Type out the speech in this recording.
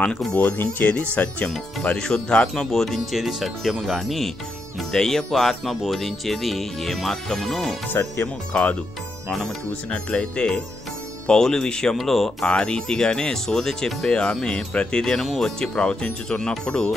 మనకు బోధించేది సత్యము. పరిశుద్ధాత్మ బోధించేది సత్యము కానీ దయ్యపు ఆత్మ బోధించేది ఏమాత్రమును సత్యము కాదు. మనము చూసినట్లయితే పౌలు విషయంలో ఆ రీతిగానే సోదె చెప్పే ఆమె ప్రతిదినము వచ్చి ప్రవచించుచున్నప్పుడు